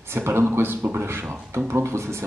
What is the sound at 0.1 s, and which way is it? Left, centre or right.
Speech, right.